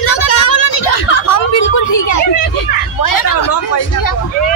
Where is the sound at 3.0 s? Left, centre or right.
Left.